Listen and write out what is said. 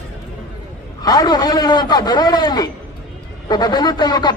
ಹಾಡು ಹಗಲಿರುವಂತಹ ದರೋಡೆಯಲ್ಲಿ ಒಬ್ಬ ದಲಿತ ಯುವಕ.